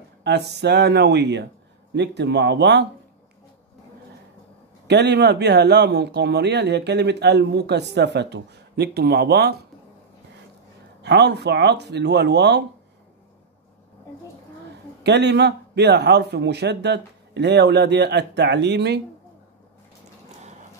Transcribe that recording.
الثانوية. نكتب مع بعض كلمة بها لام قمرية اللي هي كلمة المكثفة. نكتب مع بعض حرف عطف اللي هو الواو. كلمة بها حرف مشدد اللي هي أولادي التعليمي.